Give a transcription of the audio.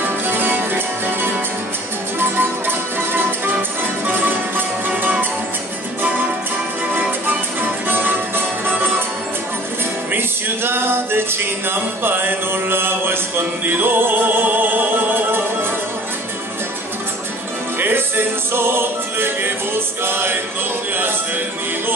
Mi ciudad de Chinampa en un lago escondido es el cenzontle que busca en donde hacer nido.